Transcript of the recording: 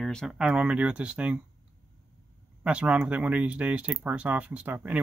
I don't know what I'm gonna do with this thing. Mess around with it one of these days, take parts off and stuff. Anyway.